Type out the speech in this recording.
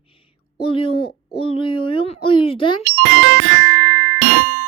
oluyorum. O yüzden.